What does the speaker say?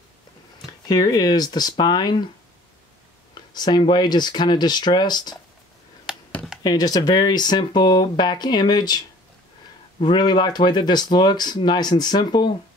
Here is the spine. Same way, just kind of distressed. And just a very simple back image. Really like the way that this looks. Nice and simple.